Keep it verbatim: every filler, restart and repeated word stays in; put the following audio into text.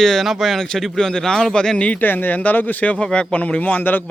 என்ன பையன் எனக்கு செடி இப்படி வந்து நாங்களும் பார்த்தீங்கன்னா நீட்டாக எந்த எந்த அளவுக்கு சேஃபாக பேக் பண்ண முடியுமோ அந்த அளவுக்கு.